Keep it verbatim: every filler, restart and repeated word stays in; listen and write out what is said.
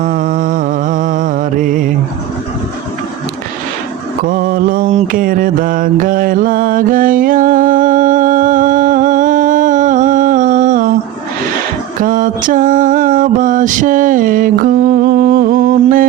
কলঙ্কের দাগায় লাগাইয়া কাঁচা বাসে গুনে।